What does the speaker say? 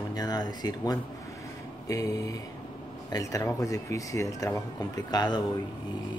Mañana a decir, bueno, el trabajo es difícil, el trabajo es complicado y